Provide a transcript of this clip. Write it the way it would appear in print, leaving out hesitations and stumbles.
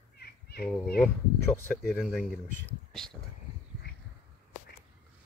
Oo, çok sert yerinden girmiş. İşte.